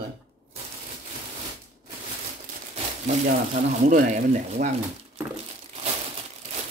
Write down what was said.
Mất do làm sao nó hỏng đôi này em bên nẻo các bác này.